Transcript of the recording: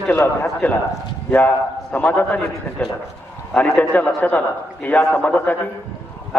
केलं, अभ्यास केला, या समाजाचा निरीक्षण केलं आणि त्यांच्या लक्षात आलं की या समाजासाठी.